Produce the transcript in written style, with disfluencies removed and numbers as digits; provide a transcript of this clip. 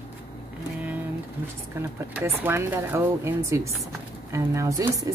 And I'm just gonna put this one that O in Zeus. And now Zeus is